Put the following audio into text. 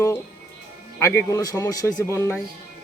আগে কোনো সমস্যা হয়েছে বন্যায়?